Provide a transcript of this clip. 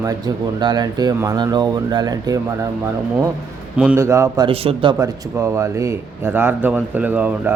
మధ్యకు ఉండాలంటే, మనలో ఉండాలంటే మనము ముందుగా పరిశుద్ధపరచుకోవాలి, యథార్థవంతులుగా ఉండాలి.